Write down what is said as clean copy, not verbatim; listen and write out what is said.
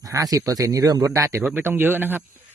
50%นี้เริ่มรดได้แต่รดไม่ต้องเยอะนะครับ